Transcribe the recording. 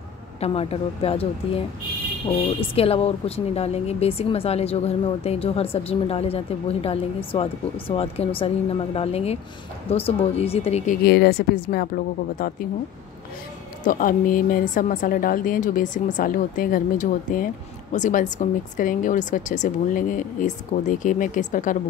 टमाटर और प्याज होती है, और इसके अलावा और कुछ नहीं डालेंगे। बेसिक मसाले जो घर में होते हैं, जो हर सब्ज़ी में डाले जाते हैं, वही डालेंगे। स्वाद के अनुसार ही नमक डालेंगे। दोस्तों बहुत इजी तरीके की रेसिपीज़ मैं आप लोगों को बताती हूँ। तो अब मैंने सब मसाले डाल दिए हैं जो बेसिक मसाले होते हैं घर में जो होते हैं। उसके बाद इसको मिक्स करेंगे और इसको अच्छे से भून लेंगे। इसको देखिए मैं किस प्रकार।